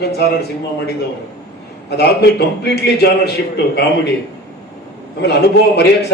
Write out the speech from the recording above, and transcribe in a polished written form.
ಸಾರರ್ cinema ಮಾಡಿದವರು. ಅದಾದ್ಮೇಲೆ completely genre shift, comedy. ಆಮೇಲೆ ಅನುಭವ ಮರೆಯಕ್ಕೆ.